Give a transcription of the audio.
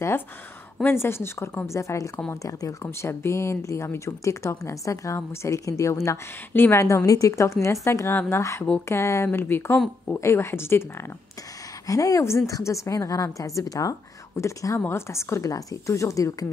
وما ننساش نشكركم بزاف على les commentaires ديالكم شابين اللي راهم يجوا تيك توك، انستغرام، مشتركين ديالنا اللي ما عندهم ni تيك توك ni انستغرام، نرحبوا كامل بكم واي واحد جديد معنا. هنايا وزنت 75 غرام تاع زبدة ودرت لها مغرف تاع سكر glacé. Toujours ديروا كمية.